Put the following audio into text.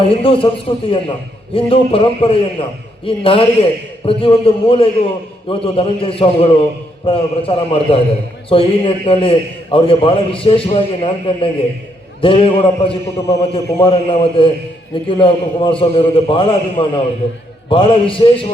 ಹಿಂದೂ ಸಂಸ್ಕೃತಿಯನ್ನ, ಹಿಂದೂ ಪರಂಪರೆಯನ್ನ ಈ ನಾಡಿಗೆ ಪ್ರತಿಯೊಂದು ಮೂಲೆಗೂ ಇವತ್ತು ಧನಂಜಯ ಸ್ವಾಮಿಗಳು ಪ್ರಚಾರ ಮಾಡ್ತಾ ಇದ್ದಾರೆ. ಸೊ ಈ ನಿಟ್ಟಿನಲ್ಲಿ ಅವರಿಗೆ ಬಹಳ ವಿಶೇಷವಾಗಿ ನಾನು ಕಂಡಂಗೆ ದೇವೇಗೌಡ ಅಪ್ಪಾಜಿ ಕುಟುಂಬ ಮತ್ತು ಕುಮಾರಣ್ಣ ಮತ್ತು ನಿಖಿಲ ಕುಮಾರಸ್ವಾಮಿ ಅವರದ್ದು ಬಹಳ ಅಭಿಮಾನ ಅವ್ರಿಗೆ, ಬಹಳ ವಿಶೇಷ.